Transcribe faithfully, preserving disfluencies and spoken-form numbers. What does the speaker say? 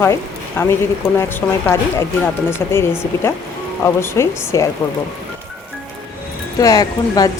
হয়। আমি যদি কোনো এক সময় পারি, একদিন আপনাদের সাথে এই রেসিপিটা অবশ্যই শেয়ার করব। তো এখন বাজছে।